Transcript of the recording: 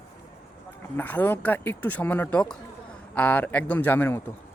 হালকা একটু সামান্য টক আর একদম জামের মতো।